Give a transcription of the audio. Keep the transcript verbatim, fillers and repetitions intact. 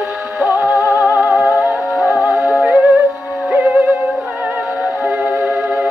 Was hat mich.